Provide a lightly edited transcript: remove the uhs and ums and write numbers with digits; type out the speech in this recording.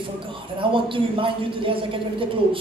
For God. And I want to remind you today as I get ready to close.